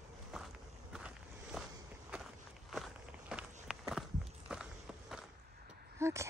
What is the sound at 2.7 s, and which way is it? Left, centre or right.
Walk, centre.